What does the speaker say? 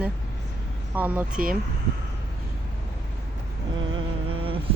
Anlatayım.